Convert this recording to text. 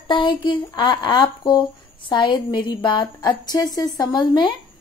लगता है कि आपको शायद मेरी बात अच्छे से समझ में।